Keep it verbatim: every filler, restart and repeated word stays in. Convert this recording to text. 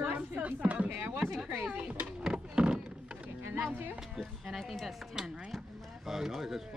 I'm so sorry. Okay, I wasn't crazy. Okay, and that too? Yes. And I think that's ten, right? Uh, no, that's.